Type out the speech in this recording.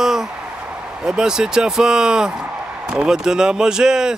Eh ben, si tu as faim, on va te donner à manger.